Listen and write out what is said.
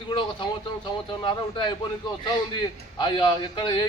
కూడా ఒక సంవత్సరం సంవత్సరంన్నర ఉంటే అయిపోయినకి వస్తూ ఉంది. ఎక్కడ ఏ